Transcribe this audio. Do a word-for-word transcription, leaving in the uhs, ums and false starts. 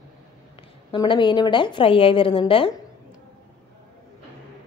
നമ്മുടെ മീനിവിടെ ഫ്രൈ ആയി വരുന്നുണ്ട്.